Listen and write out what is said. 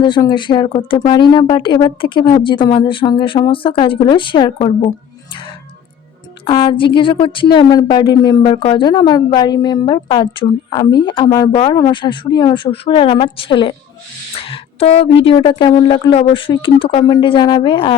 সঙ্গে শেয়ার করতে পারি না, বাট এবার থেকে ভাবছি তোমাদের সঙ্গে সমস্ত কাজগুলো শেয়ার করব। আর জিজ্ঞাসা করছিলে আমার বাড়ির মেম্বার কজন? আমার বাড়ির মেম্বার 5 জন। আমি, আমার বর, আমার শাশুড়ি, আমার শ্বশুর আর আমার ছেলে। তো ভিডিওটা কেমন লাগলো অবশ্যই কিন্তু কমেন্টে জানাবে। আর।